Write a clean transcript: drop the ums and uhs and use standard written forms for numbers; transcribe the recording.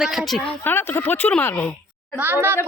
দেখাচ্ছি, দাঁড়া, তোকে প্রচুর মারবো।